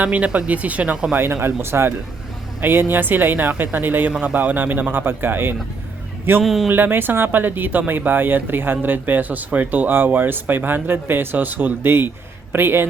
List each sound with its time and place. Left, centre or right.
0.0 s speech: right
1.1 s speech: right
6.4 s speech: centre
6.7 s speech: right